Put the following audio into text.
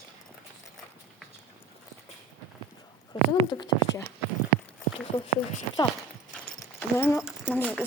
Що це нам так тече? Так. Наверно, нам.